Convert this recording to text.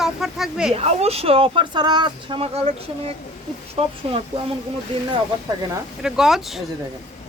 Offer থাকবে? জি, অবশ্যই offer ছাড়া শ্যামা কালেকশনে সব সময় এমন কোনো দিন নাই অফার থাকে না। এটা গজ। এই যে দেখেন।